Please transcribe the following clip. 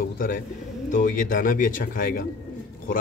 कबूतर है तो ये दाना भी अच्छा खाएगा।